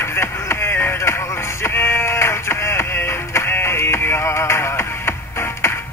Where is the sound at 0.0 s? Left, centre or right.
Left.